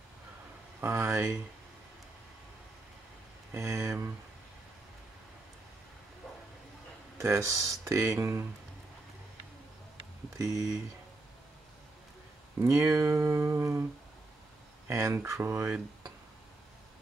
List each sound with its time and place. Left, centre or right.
0.7 s speech: right
3.5 s speech: right
7.2 s speech: right
10.3 s speech: right
12.5 s speech: right
14.9 s speech: right